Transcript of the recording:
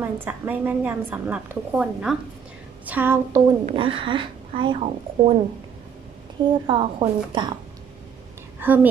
มันจะไม่แม่นยำสำหรับทุกคนเนาะ ชาวตุลนะคะไพ่ของคุณ ที่รอคนเก่า Hermit.